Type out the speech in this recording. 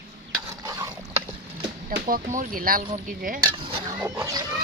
এটা কক মুরগি, লাল মুরগি যে।